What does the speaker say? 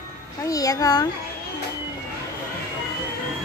Con gì vậy con?